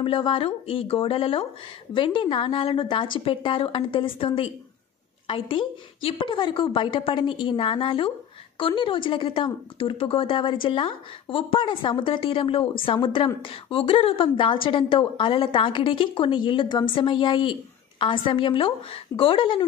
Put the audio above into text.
వారు ఈ గోడలలో వెండి నాణాలను దాచిపెట్టారు అని తెలుస్తుంది. అయితే ఇప్పటి వరకు బయటపడని ఈ నాణాలు కొన్ని రోజుల క్రితం తూర్పుగోదావరి జిల్లా ఉప్పాడ సముద్ర తీరంలో సముద్రం ఉగ్రరూపం దాల్చడంతో అలల తాకిడికి కొన్ని ఇళ్లు ధ్వంసమయ్యాయి. ఆ సమయంలో గోడల